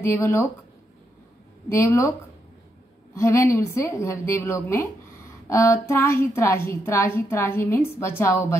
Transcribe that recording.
Devlok, Devlok, heaven you will say, Devlok में. Trahi Trahi, Trahi Trahi means Bachao.